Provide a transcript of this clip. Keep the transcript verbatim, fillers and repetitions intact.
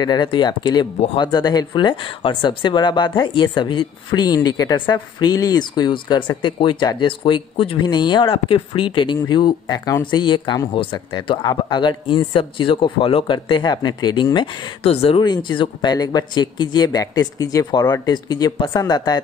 Trader है तो ये आपके लिए बहुत ज़्यादा हेल्पफुल है। और सबसे बड़ा बात है, ये सभी फ्री इंडिकेटर्स है, फ्रीली इसको यूज़ कर सकते हैं, कोई चार्जेस कोई कुछ भी नहीं है और आपके free trading view account से ही ये काम हो सकता है। तो आप अगर इन सब चीज़ों को फॉलो करते हैं अपने ट्रेडिंग में तो ज़रूर इन चीज़ों को पहले एक बार चेक कीजिए, बैक टेस्ट कीजिए, फॉरवर्ड टेस्ट कीजिए, पसंद आता है।